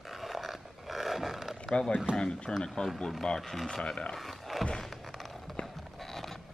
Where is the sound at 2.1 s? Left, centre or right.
Left.